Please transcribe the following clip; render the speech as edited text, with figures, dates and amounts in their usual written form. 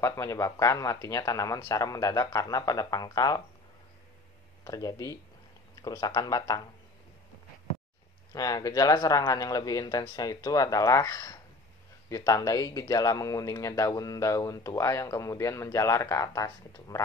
Dapat menyebabkan matinya tanaman secara mendadak karena pada pangkal terjadi kerusakan batang. Nah, gejala serangan yang lebih intensnya itu adalah ditandai gejala menguningnya daun-daun tua yang kemudian menjalar ke atas gitu.